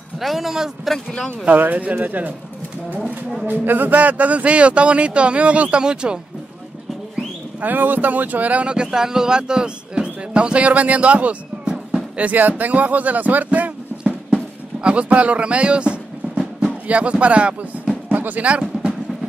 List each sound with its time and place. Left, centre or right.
0.2 s a man's voice: centre
0.8 s speech: centre
1.4 s speech: right
3.4 s speech: right; by 6.1 s centre
7.6 s speech: right
18.0 s music: right
18.4 s music: right